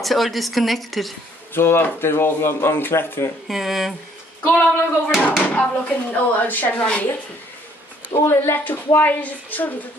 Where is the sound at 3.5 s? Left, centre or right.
Centre.